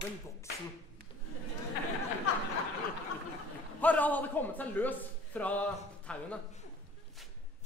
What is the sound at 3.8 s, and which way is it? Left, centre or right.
A man's voice, centre.